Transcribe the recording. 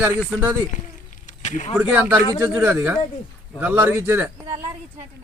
అరిగిస్తుంటది. ఇప్పటికే ఎంత అరిగించేది చూడు, అది ఇదల్లా అరిగించేదే.